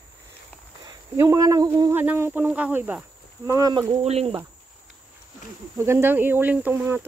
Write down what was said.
Yung mga nangunguha ng punong kahoy ba? Mga mag-uuling ba? Magandang iuling tong mga to.